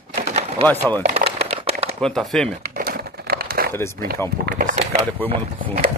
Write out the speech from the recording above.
Olha lá, Stallone. Quanta fêmea. Deixa eles brincar um pouco até secar, depois eu mando pro fundo.